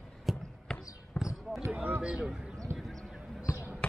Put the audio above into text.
Değil o.